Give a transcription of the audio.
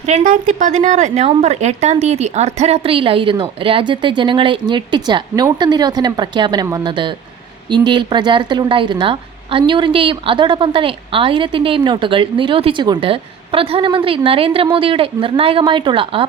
2016 November 8-ാം തീയതി അർദ്ധരാത്രിയിലായിരുന്നു രാജ്യത്തെ ജനങ്ങളെ ഞെട്ടിച്ച നോട്ട് നിരോധനം പ്രഖ്യാപനം വന്നത്. ഇന്ത്യയിൽ പ്രചാരത്തിലുണ്ടായിരുന്ന 500-ന്റെയും അതോടൊപ്പം തന്നെ 1000-ത്തിന്റെയും നോട്ടുകൾ നിരോധിച്ചുകൊണ്ട് പ്രധാനമന്ത്രി നരേന്ദ്രമോദിയുടെ നിർണായകമായിട്ടുള്ള ആ